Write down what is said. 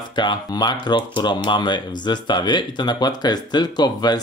Makro, którą mamy w zestawie i ta nakładka jest tylko w wersji